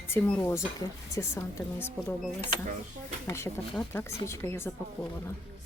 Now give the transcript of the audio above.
Ці морозики, ці санти мені сподобалися. А ще така, так, свічка є запакована.